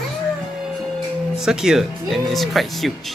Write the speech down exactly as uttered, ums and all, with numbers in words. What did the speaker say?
So cute, and it's quite huge.